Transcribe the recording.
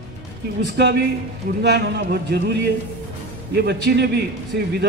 कि उसका भी गुणगान होना बहुत जरूरी है। ये बच्ची ने भी सिर्फ।